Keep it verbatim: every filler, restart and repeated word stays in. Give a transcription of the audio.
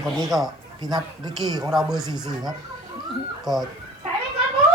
คนนี้ก็พี่นัทริกกี้ของเราเบอร์สี่สี่ครับ ก็